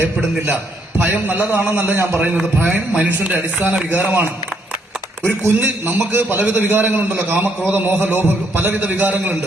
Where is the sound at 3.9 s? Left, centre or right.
Right.